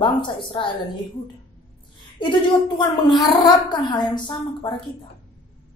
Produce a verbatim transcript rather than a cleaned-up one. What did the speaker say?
Bangsa Israel dan Yehuda. Itu juga Tuhan mengharapkan hal yang sama kepada kita.